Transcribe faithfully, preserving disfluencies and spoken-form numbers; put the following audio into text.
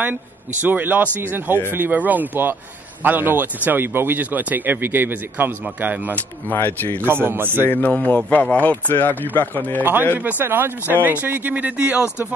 We saw it last season. Hopefully we're wrong, but I don't know what to tell you, bro. We just got to take every game as it comes, my guy, man. My G, listen, Come on, my say no more, brother. I hope to have you back on here again. A hundred percent, a hundred percent. Make sure you give me the details to.